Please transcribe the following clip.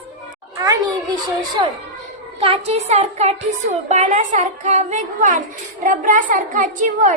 आणि विशेषण: काचेसारखा ठिसूळ, बाणासारखा वेगवान, रबरासारखा चिवट.